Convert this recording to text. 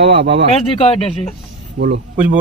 बाबा बाबा face दिखाओ इधर से। बोलो। कुछ।